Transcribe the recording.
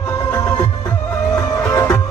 (no speech)